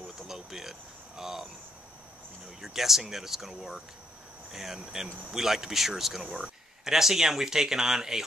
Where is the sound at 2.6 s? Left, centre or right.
Centre.